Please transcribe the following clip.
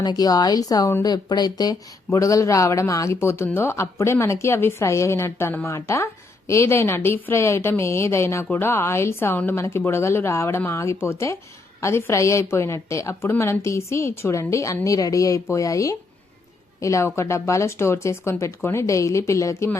మనకి oil sound ఎప్పుడైతే బుడగలు రావడం ఆగిపోతుందో అప్పుడే మనకి అవి ఫ్రై అయినట్టు అనమాట. ఏదైనా deep fry item ఏదైనా కూడా ఆయిల్ సౌండ్ మనకి బుడగలు రావడం ఆగిపోతే అది ఫ్రై అయిపోయినట్టే. అప్పుడు మనం తీసి చూడండి, అన్నీ రెడీ అయిపోయాయి. ఇలా ఒక డబ్బాలో స్టోర్ చేసుకొని పెట్టుకొని డైలీ పిల్లలకి.